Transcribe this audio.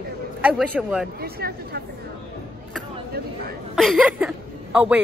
I wish it would. You're just gonna have to toughen it up. It'll be fine. Oh, wait.